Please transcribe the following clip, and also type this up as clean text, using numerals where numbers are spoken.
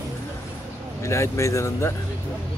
Vilayet Meydanı'nda.